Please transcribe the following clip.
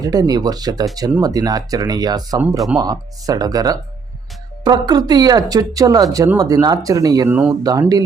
2ನೇ ವರ್ಷದ ಜನ್ಮದಿನಾಚರಣೆಯ ಸಂಭ್ರಮ ಸಡಗರ. ಪ್ರಕೃತಿಯ ಚೊಚ್ಚಲ ಜನ್ಮದಿನಾಚರಣೆಯನ್ನು ದಾಂಡೇಲಿ.